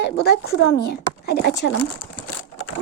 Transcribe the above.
Bu da Kuromi. Hadi açalım.